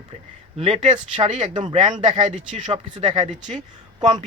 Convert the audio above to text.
Latest sari, একদম brand দেখায় দিচ্ছি, সব কিছু দেখায় দিচ্ছি। কম।